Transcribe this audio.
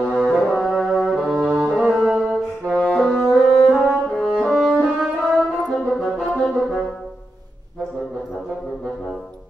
(no speech)